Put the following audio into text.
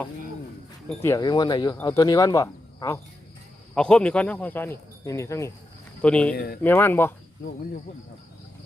ยังเปียกยังวันไหนอยู่เอาตัวนี้ก่อนบ่เอา โคมนี่ก่อนนะพอซ้อนนี่นี่ทั้งนี้ตัวนี้แม่ม่านบ่ ลูกมันอยู่พุ่นครับ